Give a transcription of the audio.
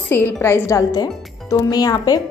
Sale price डालते हैं। तो मैं यहाँ पे